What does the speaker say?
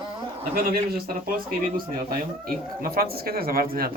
Na pewno wiemy, że staropolskie i biegusy nie latają i na francuskie też za bardzo nie latają.